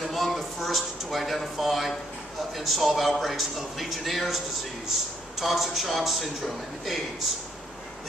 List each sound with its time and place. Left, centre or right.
0.1 s a sound: centre
2.5 s a man's voice: centre
5.4 s a man's voice: centre